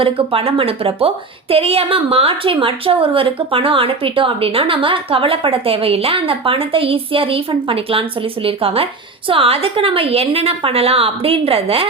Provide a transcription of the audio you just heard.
ஒருவருக்கு பணம் அனுப்புகிறப்போ தெரியாம மாற்றி மற்ற ஒருவருக்கு பணம் அனுப்பிட்டோம் அப்படின்னா நம்ம கவலைப்பட தேவையில்லை, அந்த பணத்தை ஈஸியாக ரீஃபண்ட் பண்ணிக்கலாம்னு சொல்லியிருக்காங்க. ஸோ அதுக்கு நம்ம என்னென்ன பண்ணலாம் அப்படின்றத